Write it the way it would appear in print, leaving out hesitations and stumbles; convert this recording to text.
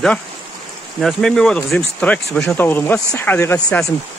Da. Nniɣ-as mayemmi wa teɣzim s traks bac ad tawḍem ɣa ṣṣeḥ, ɛad ɣa tessasem.